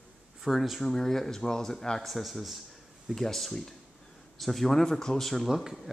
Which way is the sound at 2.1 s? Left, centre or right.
Centre.